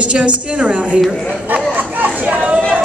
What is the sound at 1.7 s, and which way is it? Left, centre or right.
Chatter, right.